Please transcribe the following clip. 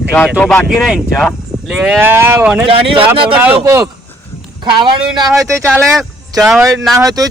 ચા તો બાકી રહી ને ચા. લે ઓને ચા ચાની વાત ના કરશો. પવડાવો કોક. ખાવાનું ના હોય તો ચાલે, ચા હોય ના હોય તો.